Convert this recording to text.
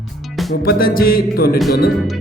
3591.